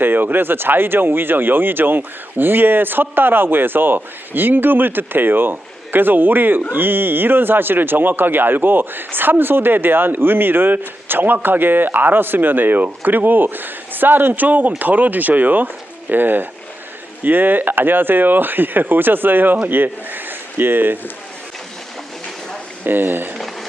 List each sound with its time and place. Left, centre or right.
0.0 s speech: right
22.8 s speech: right